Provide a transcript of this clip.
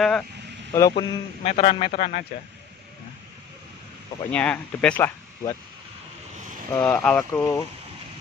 Walaupun meteran-meteran aja. Nah, pokoknya the best lah buat Alcro.